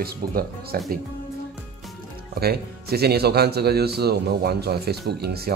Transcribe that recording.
Facebook 的 setting。OK，谢谢你收看，这个就是我们玩转 Facebook 营销。